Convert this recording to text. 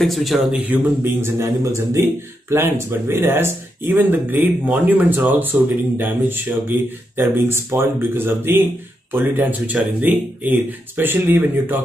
Which are on the human beings and animals and the plants. But whereas even the great monuments are also getting damaged, okay, they are being spoiled because of the pollutants which are in the air. Especially when you talk